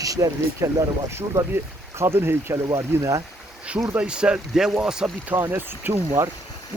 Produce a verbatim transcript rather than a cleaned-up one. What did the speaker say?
Kişilerin heykelleri var. Şurada bir kadın heykeli var yine. Şurada ise devasa bir tane sütun var.